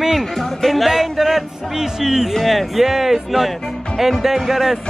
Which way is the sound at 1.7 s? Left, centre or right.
Centre.